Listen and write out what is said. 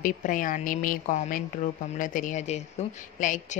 అభిప్రాయాన్ని మీ కామెంట్ రూపంలో తెలియజేస్తూ లైక్.